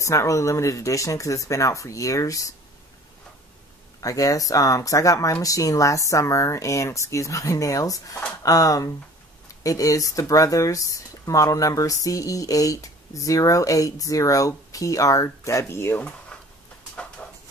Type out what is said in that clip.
It's not really limited edition because it's been out for years, I guess. Because I got my machine last summer, and excuse my nails. It is the Brothers model number CE8080PRW.